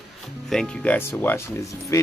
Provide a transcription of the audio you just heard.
Thank you guys for watching this video.